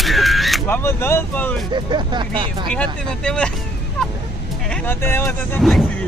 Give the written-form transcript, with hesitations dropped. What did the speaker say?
Vamos dos, Paul. Fíjate, no tenemos esa flexibilidad.